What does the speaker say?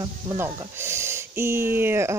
много. И